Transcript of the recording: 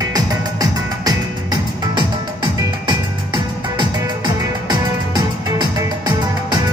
(no speech)